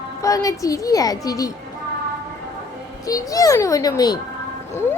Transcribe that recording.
അപ്പൊ അങ്ങ് ചിരിയാ, ചിരി ചിരിയാണ് പൊന്നമ്മേ.